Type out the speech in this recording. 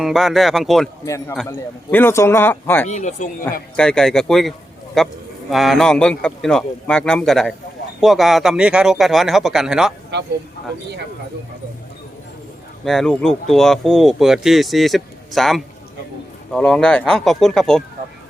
บ้านแร่พังโคน แม่นครับบันแหลม มีรถส่งเนาะฮะห้อย มีรถส่งอยู่ครับ ไก่ๆกับคุยกับน้องเบิ้งครับพี่น้องมากน้ำก็ได้ พวกตำนี้ขาทกขาถอนให้เขาประกันให้เนาะ ครับผมผมมีครับขาดูขาดู แม่ลูกลูกตัวผู้เปิดที่ 43 ครับผม ต่อรองได้ เอ้าขอบคุณครับผม ครับ